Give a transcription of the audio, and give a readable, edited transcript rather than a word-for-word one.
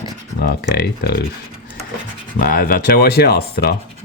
No okej, to już. No, ale zaczęło się ostro.